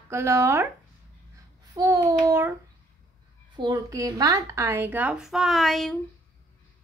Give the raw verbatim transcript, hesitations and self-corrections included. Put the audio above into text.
Colour four. Four के बाद आएगा फाइव।